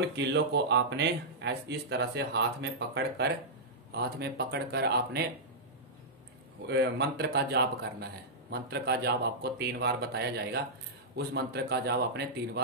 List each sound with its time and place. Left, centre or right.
0.1 s a man's voice: right
6.7 s a man's voice: right